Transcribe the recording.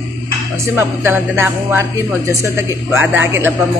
Kasi mapunta lang din akong warki mu. Diyos ko, adakit la pa mu.